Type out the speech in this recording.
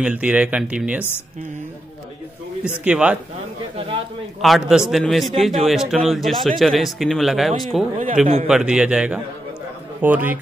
मिलती रहे कंटिन्यूअस। इसके बाद 8-10 दिन में इसके जो एक्सटर्नल जो सुचर है स्किन में लगा है उसको रिमूव कर दिया जाएगा और।